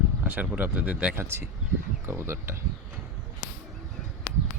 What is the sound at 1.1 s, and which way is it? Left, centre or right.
Speech, right.